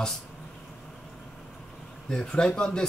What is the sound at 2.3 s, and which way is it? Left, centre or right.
Speech, centre.